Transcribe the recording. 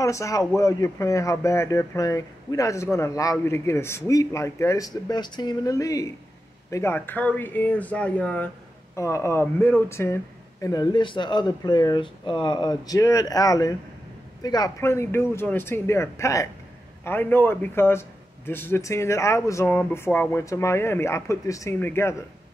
Regardless of how well you're playing, how bad they're playing, we're not just going to allow you to get a sweep like that. It's the best team in the league. They got Curry and Zion, Middleton, and a list of other players, Jarrett Allen. They got plenty of dudes on this team. They're packed. I know it because this is the team that I was on before I went to Miami. I put this team together.